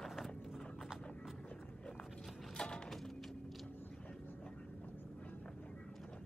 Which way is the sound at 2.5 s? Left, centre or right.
Centre.